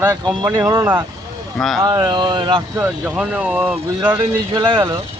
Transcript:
Company হলো না। না। আর রাষ্ট্র যখন গুজরাটে নিয়ে চলে গেল।